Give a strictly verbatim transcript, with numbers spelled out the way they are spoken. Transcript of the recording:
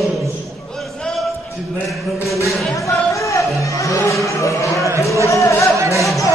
To mat number one.